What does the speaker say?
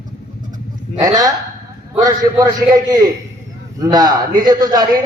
তাই না? কোরআন শরীফ পড়া শিখাই কি না? নিজে তো জানি।